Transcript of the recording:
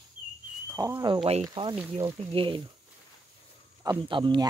Khó quay, khó đi vô cái ghê luôn. Tùm nhà.